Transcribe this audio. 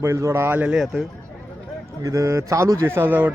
बैलजोडा आलेले आहेत. इथं चालूच आहे सजावट.